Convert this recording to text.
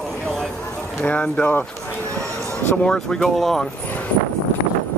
And some more as we go along.